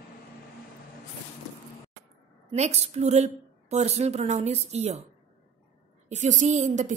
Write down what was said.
Next plural personal pronoun is ihr. If you see in the